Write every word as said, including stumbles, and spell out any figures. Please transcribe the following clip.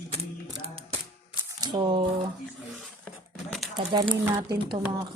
So, dadalhin natin to mga.